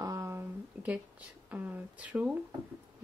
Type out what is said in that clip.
get through.